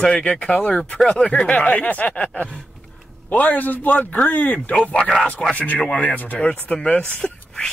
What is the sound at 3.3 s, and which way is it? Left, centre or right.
Speech, left.